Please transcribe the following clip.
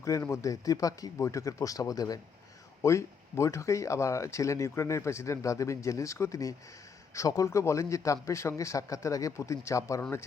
ইউক্রেনের মধ্যে ত্রিপাক্ষিক বৈঠকের প্রস্তাবও দেবেন। ওই বৈঠকেই আবার ছিলেন ইউক্রেনের প্রেসিডেন্ট ভ্লাদিমির জেলেনস্কি। তিনি সকলকে বলেন যে ট্রাম্পের সঙ্গে সাক্ষাতের আগে পুতিন চাপ বাড়ানোর।